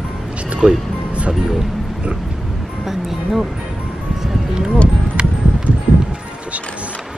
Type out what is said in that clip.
しつこいサビをバネのサビを落とします。